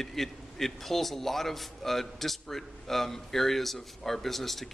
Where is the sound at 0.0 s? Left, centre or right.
Centre.